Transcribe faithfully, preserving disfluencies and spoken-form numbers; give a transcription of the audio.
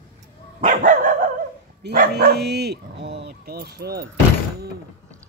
Bibi. Oh, tosok.